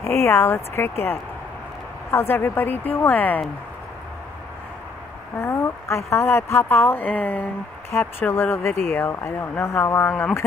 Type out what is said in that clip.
Hey y'all, it's Crickette. How's everybody doing? Well, I thought I'd pop out and capture a little video. I don't know how long I'm